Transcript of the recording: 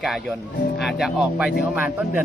กายน อาจจะออกไปถึงประมาณต้นเดือน